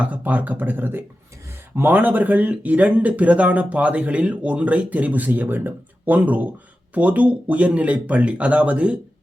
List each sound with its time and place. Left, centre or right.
0.0 s speech: centre